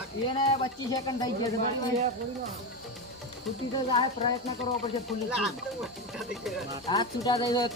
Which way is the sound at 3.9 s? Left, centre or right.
Centre.